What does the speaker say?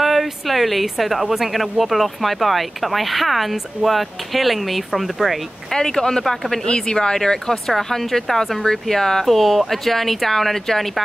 slowly so that I wasn't gonna wobble off my bike, but my hands were killing me from the brake. Ellie got on the back of an Easy Rider. It cost her 100,000 rupiah for a journey down and a journey back.